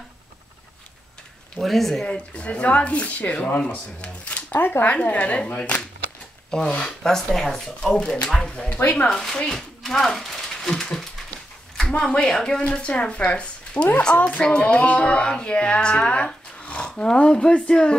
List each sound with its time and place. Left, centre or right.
1.6 s speech: centre
2.0 s speech: left
4.6 s speech: left
4.8 s speech: left
7.0 s speech: centre
8.8 s speech: left
9.1 s speech: centre
9.5 s a sound: centre
12.0 s speech: centre